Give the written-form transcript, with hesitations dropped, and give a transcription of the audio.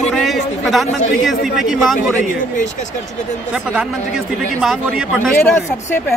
प्रधानमंत्री के इस्तीफे की मांग हो रही है। पेशकश कर चुके थे। सर, प्रधानमंत्री के इस्तीफे की मांग हो रही है, मेरा सबसे पहले।